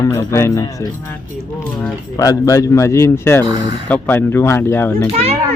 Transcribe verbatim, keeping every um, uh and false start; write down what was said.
હમણાં ધોઈ નાખશે. પાંચ બાજુમાં જીન છે એટલે કપાની રૂહાડી આવે નકરી.